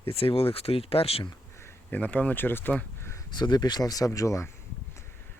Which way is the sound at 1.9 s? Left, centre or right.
Left.